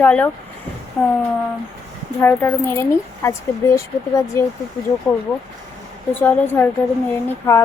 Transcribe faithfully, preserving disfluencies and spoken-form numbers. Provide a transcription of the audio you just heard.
চলো ঝাড়ু টাড়ু মেরে নিই। আজকে বৃহস্পতিবার যেহেতু পুজো করব, তো চলো ঝাড়ু টাড়ু মেরে নিই, খাওয়া।